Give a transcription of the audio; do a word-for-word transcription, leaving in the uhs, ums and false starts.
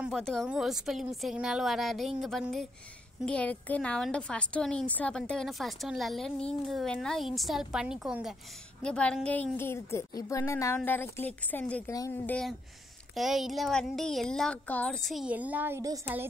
பார்த்துக்கோங்க. ஒரு ஸ்பெல்லிங் மிஸ்டேக்னாலும் வராது. இங்கே பாருங்க, இங்கே இருக்குது. நான் வந்து ஃபஸ்ட்டு ஒன்று இன்ஸ்டால் பண்ணிட்டு வேணால் ஃபஸ்ட் ஒன்ல இல்லை, நீங்கள் வேணால் இன்ஸ்டால் பண்ணிக்கோங்க. இங்கே பாருங்கள், இங்கே இருக்குது. இப்போ வந்து நான் வந்து அதை கிளிக் செஞ்சுக்கிறேன். இந்த இதில் வந்து எல்லா கார்ஸும் எல்லா இதுவும் செலக்ட்.